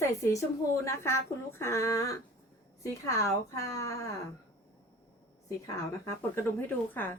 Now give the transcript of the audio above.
ใส่สีชมพูนะคะ คุณลูกค้า สีขาวค่ะ สีขาวนะคะปลดกระดุมให้ดูค่ะ